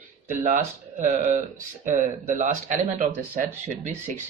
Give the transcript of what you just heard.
The last element of the set should be 6.